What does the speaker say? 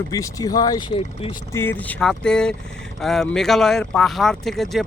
বৃষ্টি হয়, সেই বৃষ্টির সাথে মেঘালয়ের পাহাড় থেকে যে